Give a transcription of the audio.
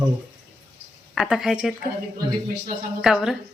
हो. आता खायचे आहेत का? का बरं?